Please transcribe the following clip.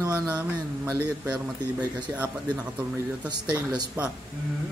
Ginawa namin, maliit pero matibay kasi apat din nakatornilyo, tapos stainless pa.